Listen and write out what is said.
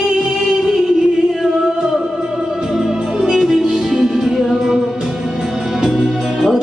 님이여, 님이시여.